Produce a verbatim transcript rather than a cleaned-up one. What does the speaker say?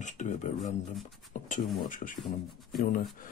Just do it a bit random, not too much, because you wanna you wanna.